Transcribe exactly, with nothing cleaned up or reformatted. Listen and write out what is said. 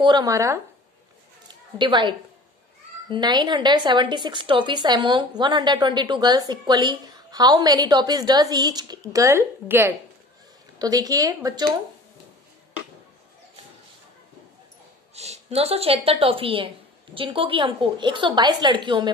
Four हमारा divide nine hundred seventy six toffees among one hundred twenty two girls equally, how many toffees does each girl get. तो देखिए बच्चों, नौ सौ छिहत्तर toffee हैं जिनको कि हमको एक सौ बाईस लड़कियों में।